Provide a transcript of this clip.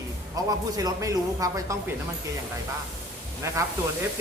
เพราะว่าผู้ใช้รถไม่รู้ครับว่าจะต้องเปลี่ยนน้ำมันเกียร์อย่างไรบ้างนะครับส่วน F